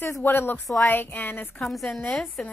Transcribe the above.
This is what it looks like, and it comes in this, and